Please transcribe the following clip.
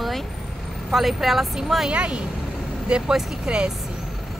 Mãe, falei pra ela assim: mãe, e aí? Depois que cresce,